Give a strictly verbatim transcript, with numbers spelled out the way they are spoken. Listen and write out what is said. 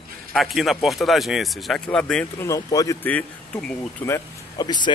Aqui na porta da agência, já que lá dentro não pode ter tumulto, né? Observe.